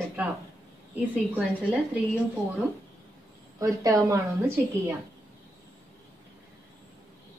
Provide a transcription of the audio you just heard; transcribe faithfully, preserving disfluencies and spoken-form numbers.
ഈ സീക്വൻസിൽ ത്രീയും ഫോറും ഒരു ടേം ആണോ എന്ന് ചെക്ക് ചെയ്യാം.